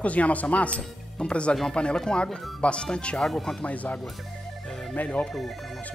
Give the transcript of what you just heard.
Cozinhar nossa massa, vamos precisar de uma panela com água, bastante água, quanto mais água, melhor para o nosso